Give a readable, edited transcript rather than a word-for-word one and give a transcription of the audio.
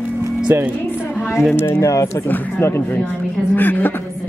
Sammy, and then fucking snuck and drinks. Because when you're there, this